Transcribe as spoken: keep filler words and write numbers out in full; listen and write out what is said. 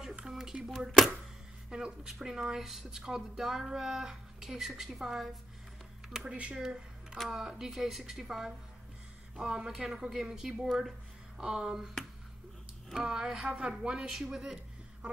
Budget-friendly keyboard, and it looks pretty nice. It's called the Dierya K sixty-five, I'm pretty sure, uh, D K sixty-five, uh, mechanical gaming keyboard. Um, uh, I have had one issue with it. I